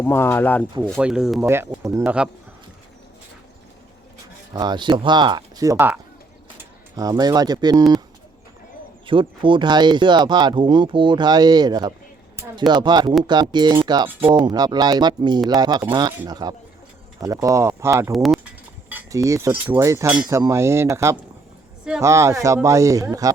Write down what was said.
มาลานปู่ก็อย่าลืมมาแวะอุดหนุนนะครับ เสื้อผ้า ไม่ว่าจะเป็น ชุดภูไทย เสื้อผ้าถุงภูไทยนะครับ เสื้อผ้าถุงกางเกงกระโปรงนะครับ ลายมัดหมี่ ลายผ้าขาวม้านะครับ แล้วก็ผ้าถุง สีสดสวยทันสมัยนะครับ ผ้าสไบนะครับ